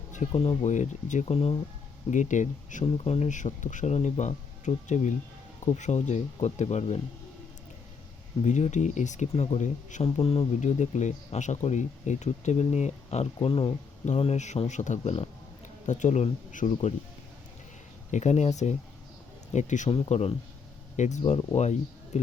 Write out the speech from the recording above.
যে কোনো বইয়ের যে কোনো গেটের সমীকরণের সত্যক সারণী বা ট্রুথ টেবিল খুব সহজে করতে পারবেন। ভিডিওটি স্কিপ না করে সম্পূর্ণ ভিডিও দেখলে আশা করি এই ট্রুথ টেবিল নিয়ে আর কোনো ধরনের সমস্যা থাকবে না। তা চলুন শুরু করি। এখানে আছে একটি সমীকরণ x bar Y.